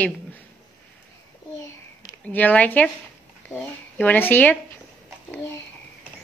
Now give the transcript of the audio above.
Yeah. You like it? Yeah. You wanna see it? Yeah.